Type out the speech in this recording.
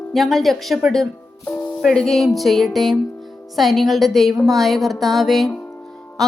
ഞങ്ങൾ രക്ഷപ്പെടുകയും ചെയ്യട്ടെ. സൈന്യങ്ങളുടെ ദൈവമായ കർത്താവേ,